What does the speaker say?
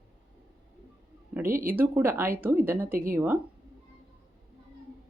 ನೋಡಿ, ಇದು ಕೂಡ ಆಯಿತು. ಇದನ್ನು ತೆಗೆಯುವ.